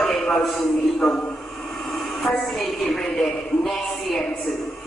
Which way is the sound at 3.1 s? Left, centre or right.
Centre.